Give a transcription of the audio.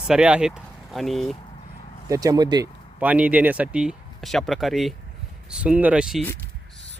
सऱ्या आहेत आणि त्याच्यामध्ये पाणी देण्यासाठी अशा प्रकारे सुंदर अशी.